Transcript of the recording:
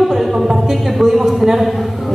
Por el compartir que pudimos tener.